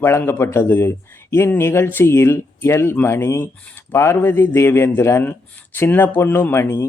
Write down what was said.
வழங்கப்பட்டது. இந்நிகழ்ச்சியில் எல். மணி, பார்வதி தேவேந்திரன், சின்னப்பொண்ணு மணி.